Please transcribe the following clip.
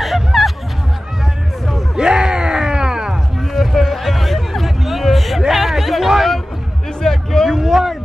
Yeah! Yeah, you won! Is that good? You won!